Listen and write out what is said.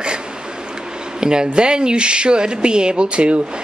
And then you should be able to